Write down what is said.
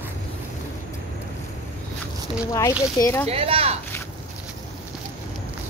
Wai pe chera.